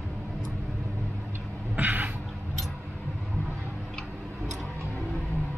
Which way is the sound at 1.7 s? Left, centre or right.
Right.